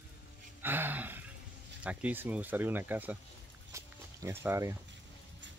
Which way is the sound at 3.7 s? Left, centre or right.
Centre.